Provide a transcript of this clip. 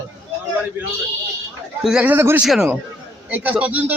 তুই একসাথে ঘুরিস কেন? এই কাজ কতদিন ধরে?